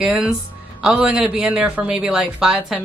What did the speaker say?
I was only gonna be in there for maybe like 5-10